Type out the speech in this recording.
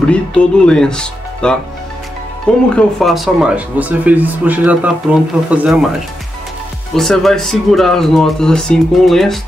Todo o lenço, tá? Como que eu faço a mágica? Você fez isso, você já está pronto para fazer a mágica. Você vai segurar as notas assim com o lenço.